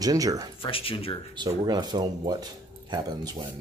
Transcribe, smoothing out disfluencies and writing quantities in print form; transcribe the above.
Ginger. Fresh ginger. So we're going to film what happens when